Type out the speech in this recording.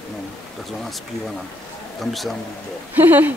No, takzvaná zpívaná. Tam by se nám líbilo.